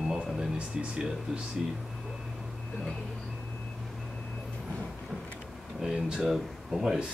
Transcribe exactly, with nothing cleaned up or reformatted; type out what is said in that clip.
Mouth under anesthesia to see. Okay. And uh, from what I